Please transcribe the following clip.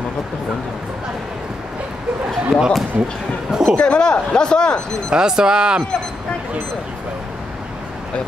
曲がった方がいいんじゃないか。やば。オッケー、まだラストワン。ラストワン。